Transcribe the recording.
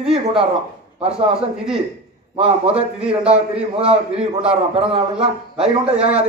திதியை கொண்டாடுறோம். வருஷம் வருஷம் திதி, முதல் திதி, ரெண்டாவது திதி, மூணாவது திதி கொண்டாடுறோம். பிறந்த நாளெல்லாம் வைகுண்ட ஏகாதசி.